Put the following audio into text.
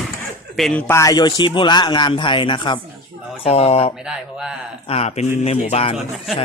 เป็นปลายโยชิมุระงานไทยนะครับ เราจะ คอ ไม่ได้เพราะว่า เป็นในหมู่บ้านใช่